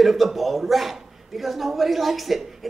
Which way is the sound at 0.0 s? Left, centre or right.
Centre.